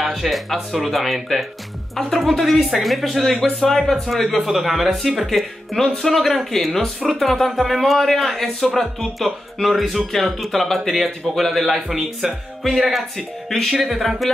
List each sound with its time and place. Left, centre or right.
0.0 s a sound: centre
0.7 s speech: centre
4.4 s speech: centre